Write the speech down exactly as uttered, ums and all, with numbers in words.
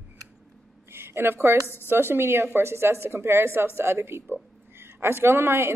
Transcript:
And of course, social media forces us to compare ourselves to other people. I scroll on my